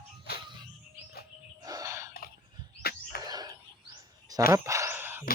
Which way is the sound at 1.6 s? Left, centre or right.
Centre.